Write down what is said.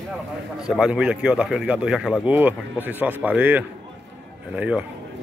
Esse é mais um vídeo aqui, ó, da Feira de Gado do Riacho Lagoa. Mostro pra vocês só as paredes. Vendo aí, ó.